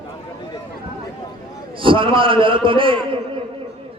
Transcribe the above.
సన్మానం జరుగుతుంది.